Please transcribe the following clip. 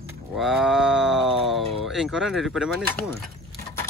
Wow. Eh, korang daripada mana semua?